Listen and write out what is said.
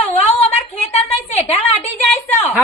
વહુ અમાર ખેતરમાં શેઢા વાઢી જાય છે.